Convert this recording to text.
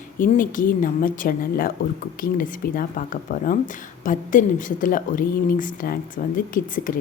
இன்றைக்கி நம்ம சேனலில் ஒரு குக்கிங் ரெசிபி தான் பார்க்க போகிறோம். 10 நிமிஷத்தில் ஒரு ஈவினிங் ஸ்நாக்ஸ் வந்து கிட்ஸுக்கு.